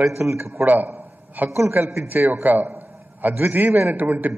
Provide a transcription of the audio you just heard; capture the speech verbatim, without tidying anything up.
రైతులకు కూడా హక్కులు కల్పించే ఒక అద్వితీయమైనటువంటి.